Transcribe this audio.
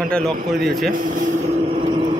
এখানটায় লক করে দিয়েছে।